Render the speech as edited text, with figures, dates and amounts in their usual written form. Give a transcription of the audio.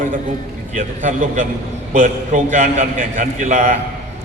ท่านผู้มีเกียรติทุกท่านร่วมกันเปิดโครงการการแข่งขันกีฬา